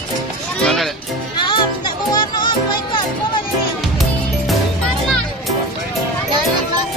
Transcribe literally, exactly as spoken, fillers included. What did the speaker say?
Mana, Lek? Nah, Om, tak berwarna, Om. Baik, Kak. Sepuluh ini.